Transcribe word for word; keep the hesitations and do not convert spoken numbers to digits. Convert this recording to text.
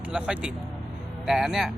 แล้วค่อยติด แต่อันเนี้ย